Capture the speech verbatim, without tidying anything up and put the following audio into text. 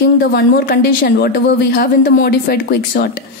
The one more condition, whatever we have in the modified quicksort.